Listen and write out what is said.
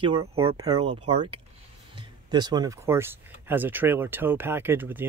Or parallel park. This one, of course, has a trailer tow package with the